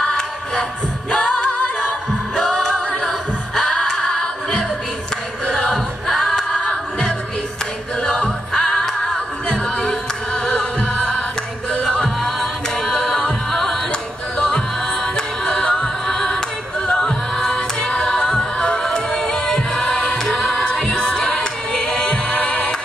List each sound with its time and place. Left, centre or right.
0.0 s music: centre
1.1 s singing: centre
2.3 s a capella: centre
3.1 s singing: centre
3.7 s a capella: centre
5.7 s a capella: centre
8.2 s a capella: centre
12.2 s carnatic music: centre
15.1 s music: centre
16.1 s choir: centre
17.0 s music: centre